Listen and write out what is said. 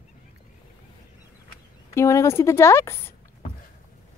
You want to go see the ducks?